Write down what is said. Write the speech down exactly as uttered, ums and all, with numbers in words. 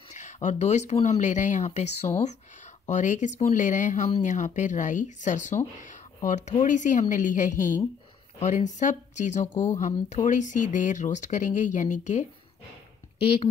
और दो स्पून हम ले रहे हैं यहाँ पे सौंफ और एक स्पून ले रहे हैं हम यहाँ पे राई सरसों और थोड़ी सी हमने ली है हींग। और इन सब चीज़ों को हम थोड़ी सी देर रोस्ट करेंगे, यानी कि एक।